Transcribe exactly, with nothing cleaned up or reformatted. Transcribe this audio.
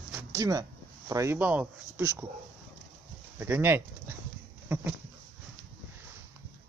Дина проебала вспышку. Догоняй.